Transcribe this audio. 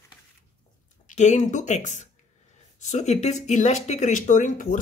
K into X. So it is elastic restoring force.